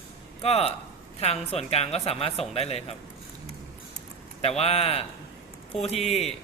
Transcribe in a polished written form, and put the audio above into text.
ก็ทางส่วนกลางก็สามารถส่งได้เลยครับ แต่ว่า ผู้ที่